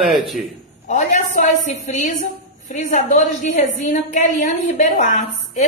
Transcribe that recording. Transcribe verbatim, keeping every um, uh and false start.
Olha só esse friso, frisadores de resina Keliane Ribeiro Artes.